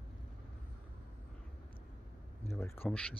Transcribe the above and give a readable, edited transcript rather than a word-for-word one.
I ovaj komšin.